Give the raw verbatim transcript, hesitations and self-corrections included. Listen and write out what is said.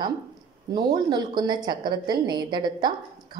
നൂൽ നൂൽക്കുന്ന ചക്രത്തിൽ നെയ്തെടുത്ത.